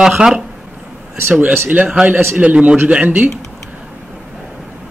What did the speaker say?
آخر أسوي أسئلة، هاي الأسئلة اللي موجودة عندي.